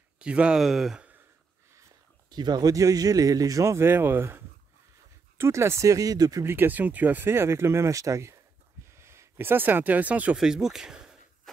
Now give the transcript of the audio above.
Qui va rediriger les gens vers toute la série de publications que tu as fait avec le même hashtag. Et ça, c'est intéressant sur Facebook.